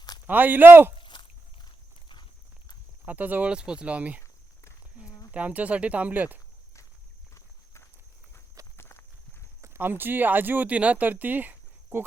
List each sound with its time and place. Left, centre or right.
0.3 s speech: right
1.1 s a sound: left
3.1 s speech: right
3.5 s speech: centre
5.3 s speech: right
7.3 s walk: left
9.6 s speech: right